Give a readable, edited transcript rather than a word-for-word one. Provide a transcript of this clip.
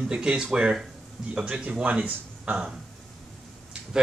In the case where the objective one is